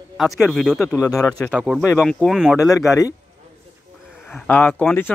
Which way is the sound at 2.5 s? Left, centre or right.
Left.